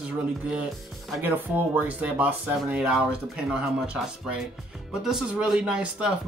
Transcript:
Is really good. I get a full works day, about 7-8 hours, depending on how much I spray. But this is really nice stuff.